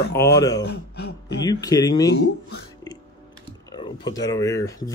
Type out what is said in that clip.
Auto. Are you kidding me? I'll put that over here.